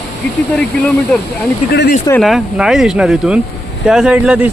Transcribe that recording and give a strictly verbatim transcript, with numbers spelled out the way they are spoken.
कितीतरी किलोमीटर. आणि तिकडे दिसतंय ना, नाही दिसणार इथून, त्या साईडला दिसतंय.